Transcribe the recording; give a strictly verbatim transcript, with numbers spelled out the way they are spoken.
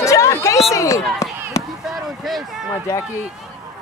Good job, Casey. Keep battling, Case. Come on, Jackie.